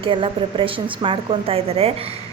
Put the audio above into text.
ಎಲ್ಲ ಪ್ರಿಪ್ರೇಷನ್ಸ್ ಮಾಡ್ಕೊತಾ ಇದ್ದಾರೆ.